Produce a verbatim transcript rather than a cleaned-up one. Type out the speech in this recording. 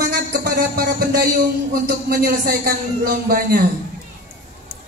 Semangat kepada para pendayung untuk menyelesaikan lombanya.